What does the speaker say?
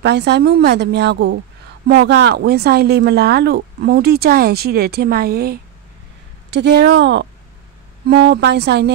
ပိုင်ဆိုင်မှုမှန်သမျှကို မော်ကဝင်ဆိုင်လေမလားလို့ မုန်းတီးကြရန်ရှိတယ်ထင်ပါရဲ့။ တကယ်တော့ မော်ပိုင်ဆိုင်တဲ့